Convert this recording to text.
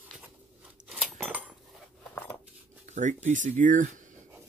Great piece of gear.